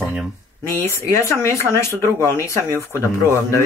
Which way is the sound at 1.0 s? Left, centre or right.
Left.